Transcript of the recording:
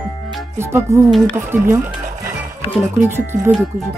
J'espère que vous vous vous portez bien. C'est la connexion qui bug à cause de.